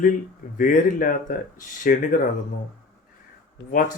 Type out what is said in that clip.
വേരില്ലാത്ത ക്ഷണികരാകുന്നു.